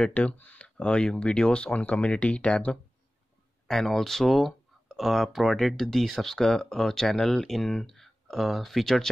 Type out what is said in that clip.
Videos on community tab, and also provided the subscribe channel in featured.